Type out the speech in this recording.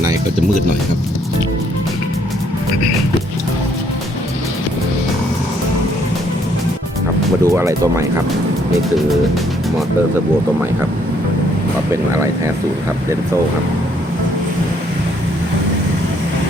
ในก็จะมืดหน่อยครับ ครับมาดูอะไรตัวใหม่ครับ นี่คือมอเตอร์เซอร์โบตัวใหม่ครับ ก็เป็นอะไรแท้ศูนย์ครับเดนโซ่ครับ